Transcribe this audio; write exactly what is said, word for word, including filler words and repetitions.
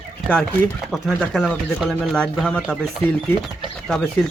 Turkey প্রথমে দেখালাম আপনাদের কলমের লাইট ব্রাহ্মা, তারপরে সিল্কি, তারপরে সিল্কি।